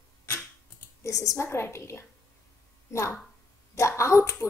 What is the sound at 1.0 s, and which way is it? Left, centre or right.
A child's voice, left.